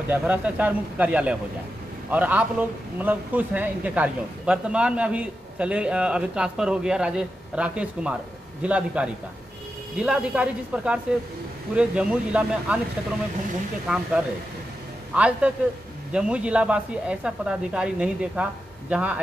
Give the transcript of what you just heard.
जाए, भ्रष्टाचार मुक्त कार्यालय हो जाए। और आप लोग मतलब खुश हैं इनके कार्यों से। वर्तमान में अभी ट्रांसफर हो गया राकेश कुमार जिलाधिकारी का। जिलाधिकारी जिस प्रकार से पूरे जमुई जिला में अन्य क्षेत्रों में घूम घूम के काम कर रहे थे, आज तक जमुई जिलावासी ऐसा पदाधिकारी नहीं देखा जहां।